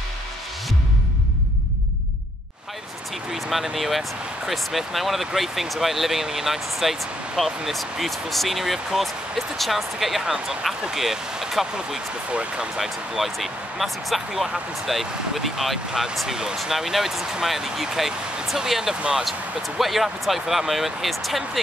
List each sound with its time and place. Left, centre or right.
3.3 s speech: centre
12.3 s speech: right
12.7 s speech: centre
16.3 s speech: centre
16.5 s speech: centre
18.9 s speech: right
19.8 s speech: centre